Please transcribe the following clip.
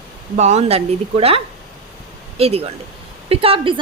బాగుందండి ఇది కూడా. ఇదిగోండి, పికాక్ డిజైన్.